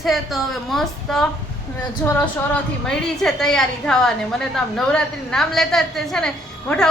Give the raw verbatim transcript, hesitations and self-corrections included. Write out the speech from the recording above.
છે તો હવે મસ્ત જોરો શોરોથી મળી છે તૈયારી થવાને. મને તો આમ નવરાત્રી નામ લેતા જ તે છે ને મોઢા.